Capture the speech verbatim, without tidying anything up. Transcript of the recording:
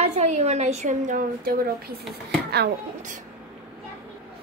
I'll tell you when I trimmed all the little pieces out.